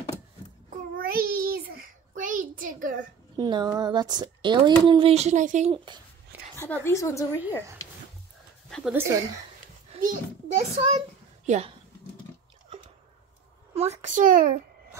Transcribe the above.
Grave Digger. No, that's Alien Invasion, I think. How about these ones over here? How about this one? This one? Yeah. Moxer.